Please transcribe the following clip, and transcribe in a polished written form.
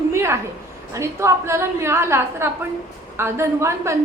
दुर्मिळ आहे आणि तो आपल्याला मिळाला तर आपण धनवान.